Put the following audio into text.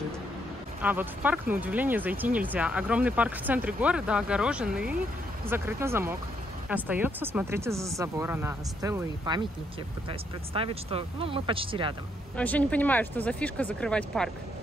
А вот в парк, на удивление, зайти нельзя. Огромный парк в центре города огорожен и закрыт на замок. Остается смотреть из-за забора на стелы и памятники, пытаясь представить, что, ну, мы почти рядом. Я вообще не понимаю, что за фишка закрывать парк.